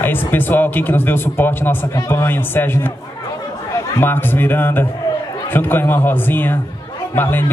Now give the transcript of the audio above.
A esse pessoal aqui que nos deu suporte na nossa campanha, Sérgio Marcos Miranda, junto com a irmã Rosinha, Marlene.